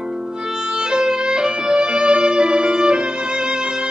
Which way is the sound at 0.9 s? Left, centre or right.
Right.